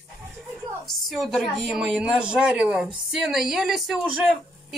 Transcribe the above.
Все, дорогие мои, нажарила. Все наелись уже.